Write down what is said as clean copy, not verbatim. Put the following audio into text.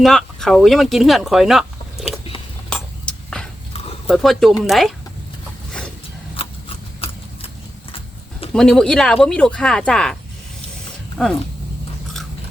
เนาะเขายังมากินเหือนข่อยเนาะ ข่อยพ่อจมได้ มื้อนี้บ่อีลาบ่มีลูกค้าจ้า อือ